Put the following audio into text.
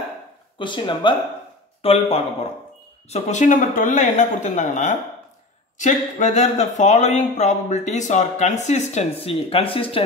Question number 12 பார்க்க போகிறோம். So question number 12 என்ன கொடுத்துருந்தாங்கன்னா, check whether the following probabilities are consistent.